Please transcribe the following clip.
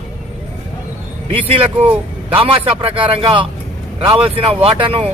బీసీలకు దామాషా ప్రకారంగా రావాల్సిన వాటాను.